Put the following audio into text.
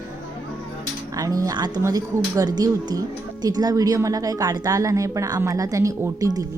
आणि आतमध्ये खूप गर्दी होती. तिथला व्हिडिओ मला काही काढता आला नाही, पण आम्हाला त्यांनी ओटी दिली.